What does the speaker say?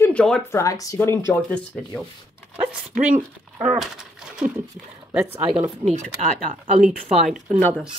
You enjoy frags, you're gonna enjoy this video. Let's bring... I'll need to find another.